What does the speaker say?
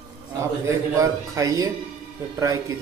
आप एक बार खाइए, फिर ट्राई कीजिए।